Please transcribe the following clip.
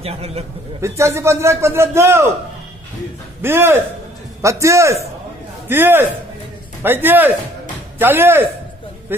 85, 15, 15, 2, 20, 25, 30, 35, 40।